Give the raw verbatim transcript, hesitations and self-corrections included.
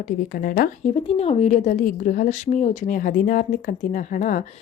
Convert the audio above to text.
TV Kannada. ಇವತ್ತಿನ ವಿಡಿಯೋದಲ್ಲಿ ಗೃಹಲಕ್ಷ್ಮಿ ಯೋಜನೆ ಹದಿನಾರನೇ ಕಂತಿನ ಹಣ.